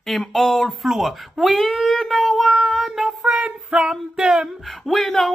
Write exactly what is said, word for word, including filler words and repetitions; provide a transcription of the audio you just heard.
Him whole floor. We no want no friend from them. We no.